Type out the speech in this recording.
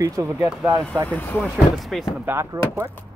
Features, we'll get to that in a second. Just want to show you the space in the back real quick.